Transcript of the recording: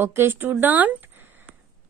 Okay, student.